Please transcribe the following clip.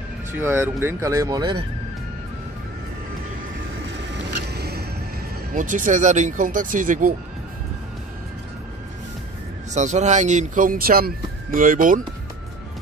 Chưa hề đụng đến cà lê mò lết này. Một chiếc xe gia đình không taxi dịch vụ. Sản xuất 2014.